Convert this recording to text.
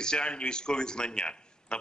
Спеціальні військові знання.